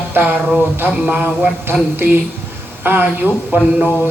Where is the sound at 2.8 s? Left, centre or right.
Right.